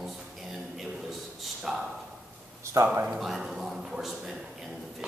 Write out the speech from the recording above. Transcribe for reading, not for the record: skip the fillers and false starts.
And it was stopped Stopped by who? by the law enforcement and the fish.